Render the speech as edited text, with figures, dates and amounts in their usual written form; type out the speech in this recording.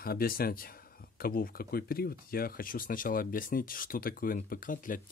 Объяснять, кого в какой период, я хочу сначала объяснить, что такое НПК для